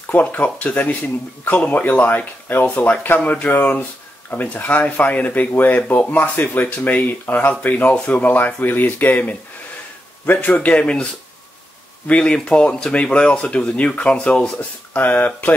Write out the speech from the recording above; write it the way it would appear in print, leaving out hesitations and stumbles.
Quadcopters, anything, call them what you like. I also like camera drones. I'm into hi-fi in a big way, but massively to me, and has been all through my life, really is gaming. Retro gaming's really important to me, but I also do the new consoles.